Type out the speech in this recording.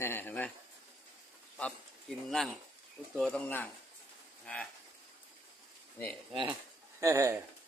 เห็นไหม ปั๊บกินนั่งทุกตัวต้องนั่ง นะ นี่นะ